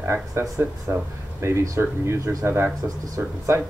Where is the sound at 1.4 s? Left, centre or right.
Right.